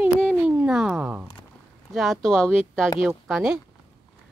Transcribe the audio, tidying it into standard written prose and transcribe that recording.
いね、みんな。じゃあ、あとは植えてあげよっかね。